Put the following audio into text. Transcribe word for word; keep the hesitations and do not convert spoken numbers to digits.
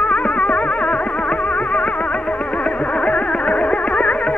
(no speech)